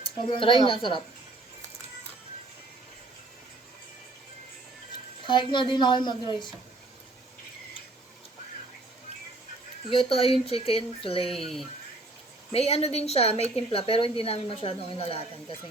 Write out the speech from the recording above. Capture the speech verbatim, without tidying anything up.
Try Sobrang sarap. niyo, ang sarap. Kahit na din ako mag-rice. Ito ay yung chicken fillet. May ano din siya, may timpla, pero hindi namin masyadong inalatan kasi.